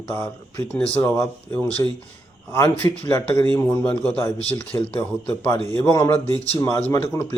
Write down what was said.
তার ফিটনেসের অভাব এবং সেই আনফিট প্লেয়ারটাকে নিয়ে মোহনবাগানকে হয়তো আইপিএল খেলতে হতে পারে। এবং আমরা দেখছি মাঝ মাঠে কোনো।